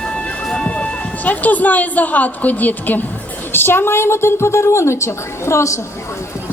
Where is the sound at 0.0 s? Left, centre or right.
Centre.